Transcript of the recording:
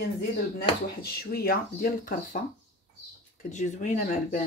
نزيد البنات واحد شوية ديال القرفه، كتجي زوينة مع البنان.